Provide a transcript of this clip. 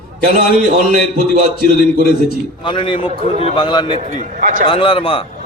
কেন আমি অন্যায়ের প্রতিবাদ চিরদিন করে এসেছি। মাননীয় মুখ্যমন্ত্রী, বাংলার নেত্রী, বাংলার মা।